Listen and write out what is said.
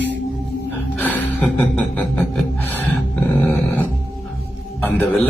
அந்த வெள்ளை.